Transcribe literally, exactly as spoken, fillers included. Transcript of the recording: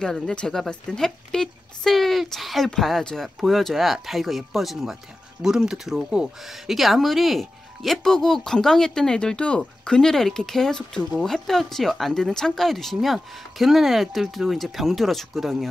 하는데 제가 봤을 땐 햇빛을 잘 봐야줘야, 보여줘야 다육이가 예뻐지는 것 같아요. 물음도 들어오고 이게 아무리 예쁘고 건강했던 애들도 그늘에 이렇게 계속 두고 햇볕이 안 드는 창가에 두시면 걔네 애들도 이제 병들어 죽거든요.